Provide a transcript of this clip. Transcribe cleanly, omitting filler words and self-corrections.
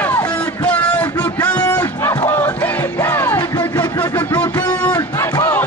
Grève, blocage. Macron dégage. Grève, grève, grève, blocage. Macron.